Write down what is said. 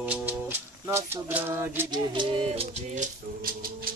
Nosso grande guerreiro Viço.